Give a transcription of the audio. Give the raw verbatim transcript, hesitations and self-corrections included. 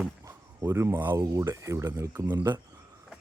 ഒരു മാവ് കൂടെ ഇവിടെ നിൽക്കുന്നുണ്ട്.